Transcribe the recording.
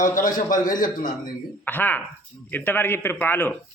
1,10,000 చెప్తున్నాను దీనికి. ఆహా, ఎంతవరకు చెప్పారు పాలు?